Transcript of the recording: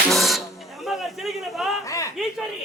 அம்மா சிரிக்கிறப்பா ஈஸ்வரி.